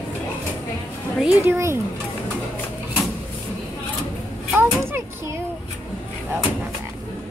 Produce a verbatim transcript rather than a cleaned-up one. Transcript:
What are you doing? Oh, those are cute. Oh, not that.